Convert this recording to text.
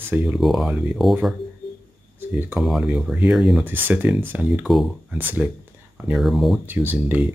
So you'll go all the way over. So you'd come all the way over here, you notice settings, and you'd go and select on your remote using the